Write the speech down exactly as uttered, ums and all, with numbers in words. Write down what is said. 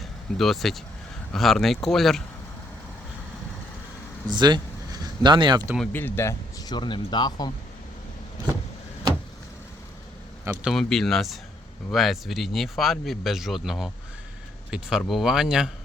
Досить гарний колір. З Даний автомобіль йде з чорним дахом. Автомобіль у нас весь в рідній фарбі, без жодного підфарбування.